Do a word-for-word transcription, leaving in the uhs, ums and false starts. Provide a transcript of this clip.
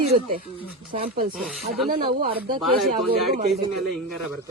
ಇರುತ್ತೆ ಸ್ಯಾಂಪಲ್ಸ್. ಅದನ್ನ ನಾವು ಅರ್ಧ ಕೆಜಿ ಆಗೋವರೆಗೂ. ಕೆಜಿ ಮೇಲೆ ಹಿಂಗಾರ ಬರ್ತವೆ.